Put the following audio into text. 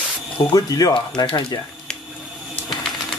火锅底料啊，来上一点。